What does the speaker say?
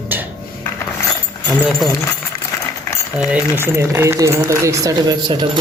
আমরা এখন এই মেশিনের এই যে এখানটা যে স্টার্টআপ সেট।